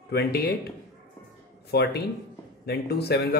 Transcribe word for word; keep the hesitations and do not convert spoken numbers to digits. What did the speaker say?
twenty eight, fourteen, then two seven.